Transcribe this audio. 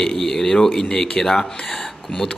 Rero intekera ku mutwe.